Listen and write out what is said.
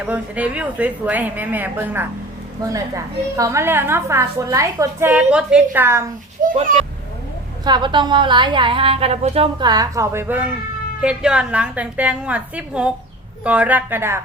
เบิ่งจะได้วิวสวยๆให้แม่ๆเบิ่งล่ะเบิ่งนะจ๊ะเขามาแล้วเนาะฝากกดไลค์กดแชร์กดติดตามกด ค่ะบ่ต้องเว้าหลายใหญ่ห่างกันท่านผู้ชมค่ะ เข้าไปเบิ่งเฮ็ดย้อนหลังตั้งแต่งวด 16 กรกฎา